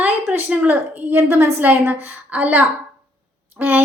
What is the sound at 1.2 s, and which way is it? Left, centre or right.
Speech, right.